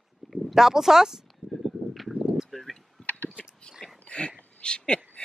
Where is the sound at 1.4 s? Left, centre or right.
Right.